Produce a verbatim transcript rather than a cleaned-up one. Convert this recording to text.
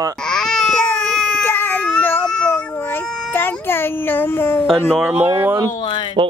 That's a normal one. That's a normal one. A normal one? One. Well,